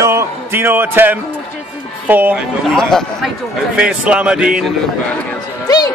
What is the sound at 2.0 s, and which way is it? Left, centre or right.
Speech, right.